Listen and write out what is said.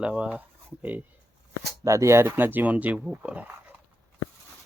હવે દાદી આ રીતના જીવન જીવવું પડે.